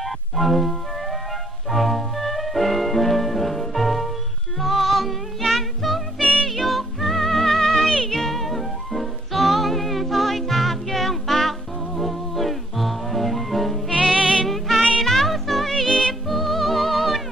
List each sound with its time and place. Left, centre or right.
0.0 s music: centre
15.9 s music: left
16.3 s music: centre